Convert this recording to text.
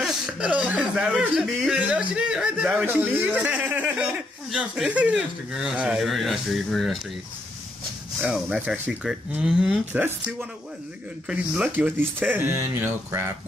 Is that what you need? Is that what you need right there? Is that what you need? From Jump Street. From Jump Street. Jump Street. Jump Street. Jump Street. Oh, that's our secret. Mm-hmm. So that's 2 101. They're getting pretty lucky with these 10. And, you know, crap.